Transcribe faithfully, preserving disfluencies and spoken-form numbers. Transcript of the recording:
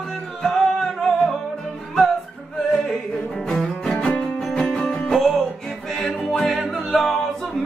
That law and order must prevail. Oh, if and when the laws of